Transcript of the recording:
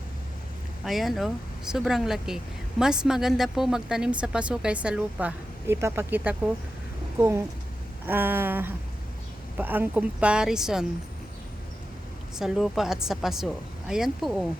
Ayan oh, sobrang laki. Mas maganda po magtanim sa paso kaysa lupa. Ipapakita ko kung ang comparison sa lupa at sa paso. Ayan po oh.